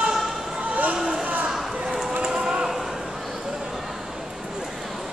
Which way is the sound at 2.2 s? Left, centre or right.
Right.